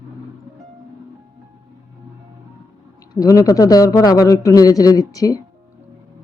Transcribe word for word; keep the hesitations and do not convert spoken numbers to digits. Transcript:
ধনে পাতা দেওয়ার পর আবারও একটু নেড়ে চেড়ে দিচ্ছি।